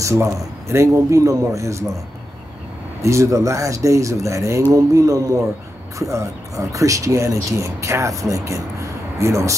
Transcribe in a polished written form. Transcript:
Islam. It ain't gonna be no more Islam. These are the last days of that. It ain't gonna be no more Christianity and Catholic and, you know,